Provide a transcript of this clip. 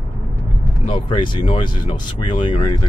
No crazy noises, no squealing or anything.